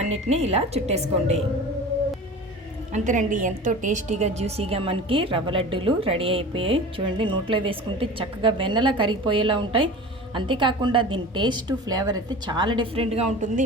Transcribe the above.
అన్నిటినీ ఇలా చుట్టేసుకోండి. అంతేనండి, ఎంతో టేస్టీగా జ్యూసీగా మనకి రవ్వ లడ్డూలు రెడీ అయిపోయాయి. చూడండి, నోట్లో వేసుకుంటే చక్కగా వెన్నలా కరిగిపోయేలా ఉంటాయి. అంతేకాకుండా దీని టేస్ట్ ఫ్లేవర్ అయితే చాలా డిఫరెంట్గా ఉంటుంది.